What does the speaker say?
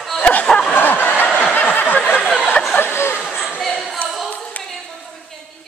And also to my name, one who can't be